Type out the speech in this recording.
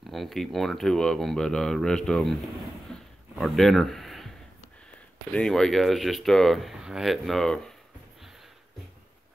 I'm gonna keep one or two of them, but the rest of them are dinner. But anyway, guys, just I hadn't.